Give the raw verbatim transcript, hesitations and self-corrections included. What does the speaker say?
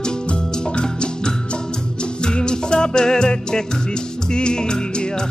Sin saber que existía.